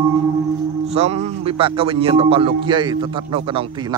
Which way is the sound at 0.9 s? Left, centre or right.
Centre.